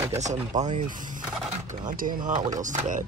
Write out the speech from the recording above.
I guess I'm buying goddamn Hot Wheels today.